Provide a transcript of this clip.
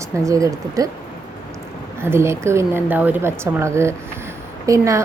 കഷ്ണം ചെയ്തെടുത്തിട്ട് അതിലേക്ക് പിന്നെ എന്താ ഒരു പച്ചമുളക്, പിന്നെ.